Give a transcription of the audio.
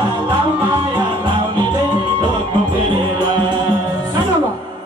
लाउ माया लाउनेले ढोको फेरेर। धन्यवाद।